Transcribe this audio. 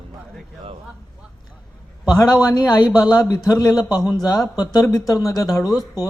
पहाडावानी आईबाला बिथरलेलं पाहून जा, पत्तर बित्तर नग धाडूस. पोर.